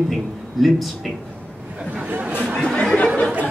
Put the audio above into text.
Thing, lipstick.